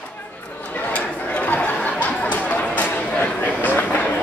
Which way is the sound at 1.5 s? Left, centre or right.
Left.